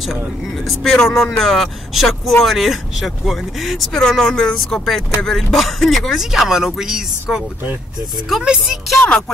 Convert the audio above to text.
Cioè, spero non sciacquoni, spero non scopette per il bagno, come si chiamano quegli Scopette per Come si chiama?